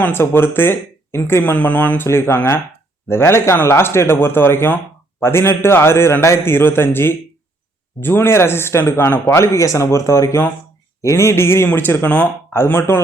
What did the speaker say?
பர்ஃபார்மன்ஸை பொறுத்து இன்க்ரிமெண்ட் பண்ணுவான்னு சொல்லியிருக்காங்க. இந்த வேலைக்கான லாஸ்ட் டேட்டை பொறுத்த வரைக்கும் 18/6/2025. ஜூனியர் அசிஸ்டண்ட்டுக்கான குவாலிஃபிகேஷனை பொறுத்த வரைக்கும் எனி டிகிரி முடிச்சிருக்கணும். அது மட்டும்.